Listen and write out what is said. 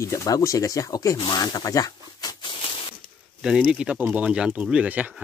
Tidak bagus ya guys ya. Oke, mantap aja. Dan ini kita pembuangan jantung dulu ya guys ya.